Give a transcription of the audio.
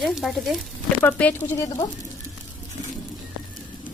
বাটিতে। এরপর পেঁয়াজ কুচি দিয়ে দেবো।